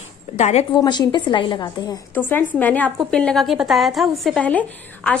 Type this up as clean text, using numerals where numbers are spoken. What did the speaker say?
Direct वो machine पे सिलाई लगाते हैं। तो फ्रेंड्स, मैंने आपको पिन लगा के बताया था उससे पहले, आज।